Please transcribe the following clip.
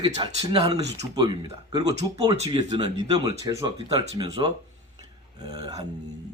잘 치냐 하는 것이 주법입니다. 그리고 주법을 치기 위해서는 리듬을 최소한 기타를 치면서 한